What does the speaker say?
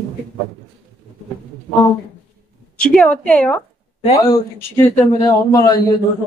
기계 어때요? 네? 아유, 이 기계 때문에 얼마나 이게 요즘.